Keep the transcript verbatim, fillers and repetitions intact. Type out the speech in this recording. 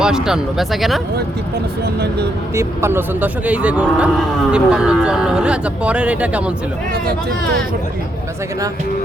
অষ্টান্ন। বেচা কেনা? ওই তিপ্পান্ন চুয়ান্ন। তিপ্পান্ন। দর্শক, এই যে গরুটা তিপ্পান্ন চুয়ান্ন হলে। আচ্ছা, পরের এটা কেমন ছিল? চৌষট্টি। বেচা কেনা?